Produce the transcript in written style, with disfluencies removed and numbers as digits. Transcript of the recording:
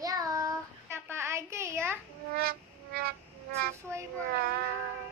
Ya, apa aja ya? Sesuai warna.